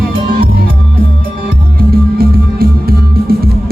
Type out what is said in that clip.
(no speech)